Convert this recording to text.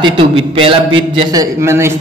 32 bit, पहला bit जैसे मैंने इस